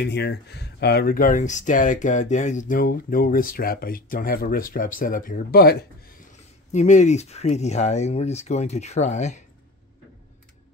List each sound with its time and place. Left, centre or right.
0.0 s speech: left